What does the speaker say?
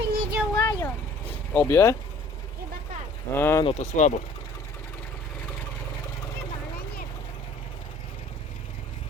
Nie działają. Obie? Chyba tak. A, no to słabo. Chyba, ale nie wiem.